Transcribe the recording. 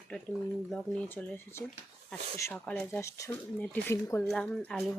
একটা ব্লগ নিয়ে চলে এসেছি। আজকে সকালে জাস্ট টিফিন করলাম আলু।